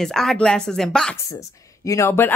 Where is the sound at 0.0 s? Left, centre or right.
Centre.